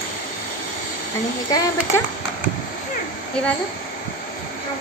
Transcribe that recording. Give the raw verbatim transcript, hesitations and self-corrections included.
आणि हे काय आहे बच्चा? हे वालं?